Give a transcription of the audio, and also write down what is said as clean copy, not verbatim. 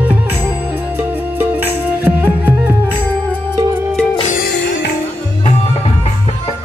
(no speech)